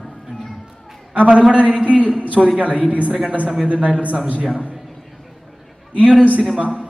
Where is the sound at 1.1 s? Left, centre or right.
Right.